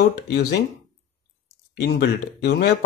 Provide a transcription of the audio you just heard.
Using inbuilt. இது உண்மையாக.